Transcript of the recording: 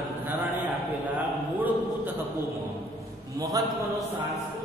બંધારણે આપેલા મૂળભૂત હકોમાં મહત્વનો સાંસ્કૃતિક.